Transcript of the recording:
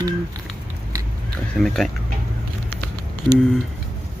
Se me cae.